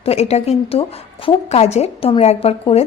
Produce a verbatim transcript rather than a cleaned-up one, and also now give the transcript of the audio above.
তো এটা কিন্তু খুব কাজের, তোমরা একবার করে।